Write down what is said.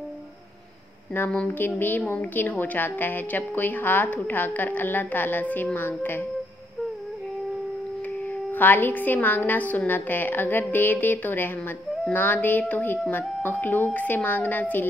नामुमकिन भी मुमकिन हो जाता है जब कोई हाथ उठाकर अल्लाह ताला से मांगता है। खालिक से मांगना सुन्नत है, अगर दे दे तो रहमत, ना दे तो हिकमत। मखलूक से मांगना।